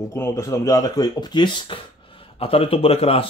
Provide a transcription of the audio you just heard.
Tak se tam udělá takový obtisk a tady to bude krásně.